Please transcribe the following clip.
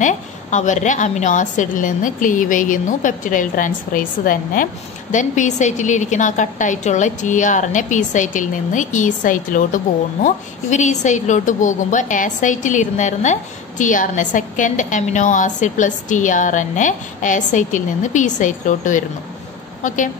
അവരുടെ അമിനോ ആസിഡിൽ നിന്ന് ക്ലീവ് ചെയ്യുന്നു പെപ്റ്റിഡൈൽ ട്രാൻസ്ഫറേസ് തന്നെ. Then P സൈറ്റിലിരിക്കുന്ന ആ കട്ടായിട്ടുള്ള tRNA P സൈറ്റിൽ നിന്ന് ഇ സൈറ്റിലോട്ട് പോകുന്നു. ഇവർ ഈ സൈറ്റിലോട്ട് പോകുമ്പോൾ എ സൈറ്റിൽ ഇരുന്നിരുന്ന tRNA, second amino acid plus tRNA A സൈറ്റിൽ നിന്ന് പി സൈറ്റിലോട്ട് വരുന്നു. ഓക്കെ.